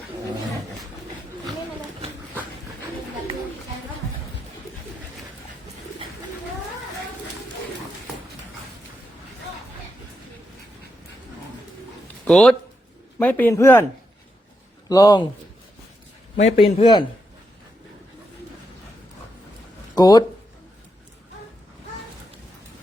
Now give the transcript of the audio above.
กูด ไม่ปีนเพื่อน ลง ไม่ปีนเพื่อน กูด